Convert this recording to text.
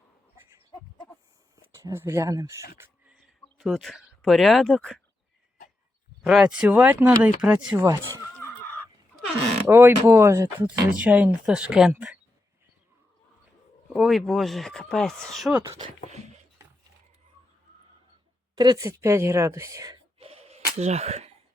Зараз глянемо, що тут. Тут порядок. Працювати треба і працювати. Ой Боже, тут, звичайно, Ташкент. Ой Боже, капець, що тут? 35 градусів. Жах.